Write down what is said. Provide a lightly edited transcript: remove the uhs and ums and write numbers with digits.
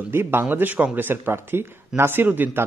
বাংলাদেশ কংগ্রেসের প্রার্থী নাসির উদ্দিন।